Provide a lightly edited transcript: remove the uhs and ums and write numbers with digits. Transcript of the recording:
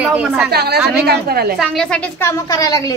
चांगल्यासाठी काम करायला. चांगल्यासाठीच कामं करायला लागले.